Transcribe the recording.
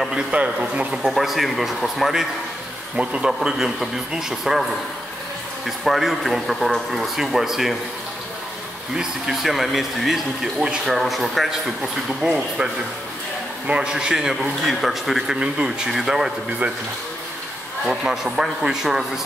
Облетают. Вот можно по бассейну даже посмотреть. Мы туда прыгаем-то без душа сразу. Из парилки, вон, которая открылась, и в бассейн. Листики все на месте, вестники очень хорошего качества. После дубового, кстати, но ощущения другие, так что рекомендую чередовать обязательно. Вот нашу баньку еще раз.